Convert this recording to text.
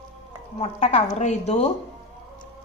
മുട്ട കവർ ചെയ്തു.